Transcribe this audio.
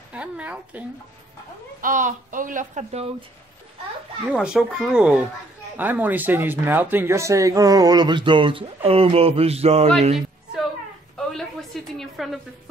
I'm melting. Oh, Olaf gaat dood. You are so cruel. I'm only saying he's melting. You're saying, oh, Olaf is dood. Olaf is dying. So, Olaf was sitting in front of the